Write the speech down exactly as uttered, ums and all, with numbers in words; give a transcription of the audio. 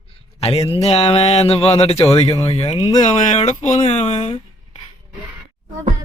അല്ല, എന്ത് ആമേ എന്ന് വന്നിട്ട് ചോദിക്കുന്നു. എന്ത് ആമേ, എവിടെ പോന്ന് ആമേ?